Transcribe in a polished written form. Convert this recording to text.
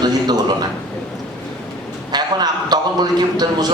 হিন্দু হলো না। এখন তখন বলি কি,